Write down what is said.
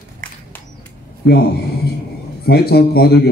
Ja, Veit sagt gerade, wir